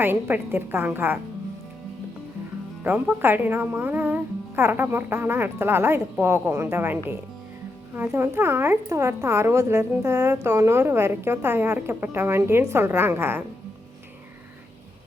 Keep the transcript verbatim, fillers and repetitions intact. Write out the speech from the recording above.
பயன்படுத்தியிருக்காங்க. ரொம்ப கடினமான கரடு முரடான இடத்துலலாம் இது போகும் இந்த வண்டி. அது வந்து ஆயிரத்தி தொள்ளாயிரத்தி அறுபதுலேருந்து தொண்ணூறு வரைக்கும் தயாரிக்கப்பட்ட வண்டின்னு சொல்கிறாங்க.